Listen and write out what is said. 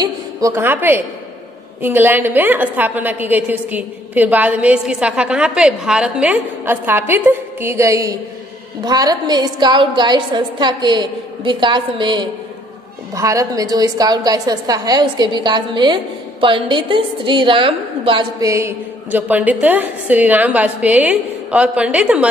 वो कहाँ पे? इंग्लैंड में स्थापना की गई थी उसकी। फिर बाद में इसकी शाखा कहाँ पे? भारत में स्थापित की गई। भारत में स्काउट गाइड संस्था के विकास में, भारत में जो स्काउट गाइड संस्था है उसके विकास में पंडित श्री राम वाजपेयी, जो पंडित श्री राम वाजपेयी और पंडित